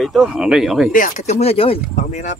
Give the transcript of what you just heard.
Ito. Okay. Hindi, akit ka muna, Joel. Baka mahirap.